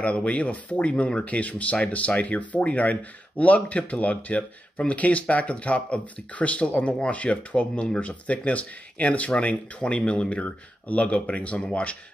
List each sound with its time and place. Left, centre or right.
0.0 s speech: left